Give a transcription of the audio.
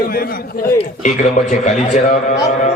1 नंबरचे कालीचरण.